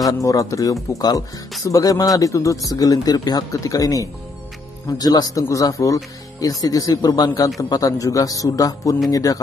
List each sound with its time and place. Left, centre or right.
0.2 s speech: left